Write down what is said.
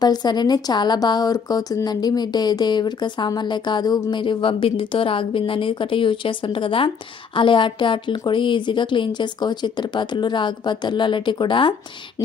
కంపల్సరీనే చాలా బాగా వర్క్ అవుతుందండి. మీ దేవుడికి సామాన్లే కాదు, మీరు బిందెతో రాగి బిందె అనేది కూడా యూజ్ చేస్తుంటారు కదా, అలా వాటిని కూడా ఈజీగా క్లీన్ చేసుకోవచ్చు. ఇత్తడి పాత్రలు, రాగి పాత్రలు అలాంటివి కూడా.